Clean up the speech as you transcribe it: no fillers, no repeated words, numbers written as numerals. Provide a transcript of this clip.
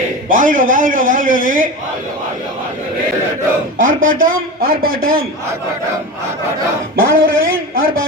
வாழ்க வாழ்க வாழ்கவே. ஆர்ப்பாட்டம் ஆர்ப்பாட்டம், மாணவர்களின் ஆர்ப்பாட்டம்.